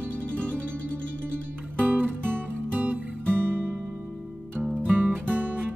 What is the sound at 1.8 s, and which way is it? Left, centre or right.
Music, right.